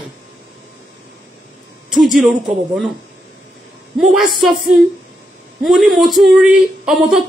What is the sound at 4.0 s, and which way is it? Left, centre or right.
Speech, centre.